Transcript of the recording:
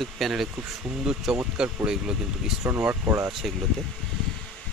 প্যানেলে খুব সুন্দর চমৎকার করে এগুলো কিন্তু স্টোন ওয়ার্ক করা আছে এগুলোতে।